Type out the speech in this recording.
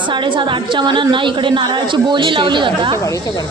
7:30-8च्या मनांना इकडे नारळाची बोली लावली जाता.